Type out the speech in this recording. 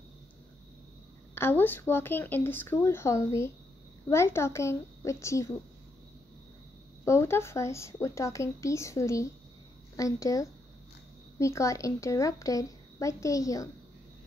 I was walking in the school hallway while talking with Jiwoo. Both of us were talking peacefully until we got interrupted by Taehyung.